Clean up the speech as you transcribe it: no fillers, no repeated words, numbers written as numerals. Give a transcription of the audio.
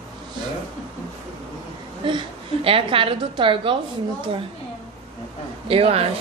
É a cara do Thor, igualzinho o Thor. Eu acho.